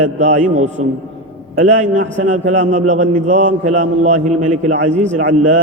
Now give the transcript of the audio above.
Daim olsun. Ela inne ahsenel kelam meblegan nizam kelamullahil melikil azizil.